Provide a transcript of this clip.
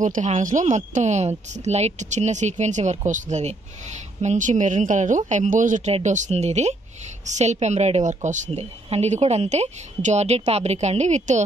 హ్యాండ్స్లో మొత్తం లైట్ చిన్న సీక్వెన్సీ వర్క్ వస్తుంది. అది మంచి maroon colour embossed thread వస్తుంది. ఇది self embroidery work వస్తుంది. అండ్ ఇది కూడా అంతే జార్జెట్ ఫ్యాబ్రిక్ అండి, విత్.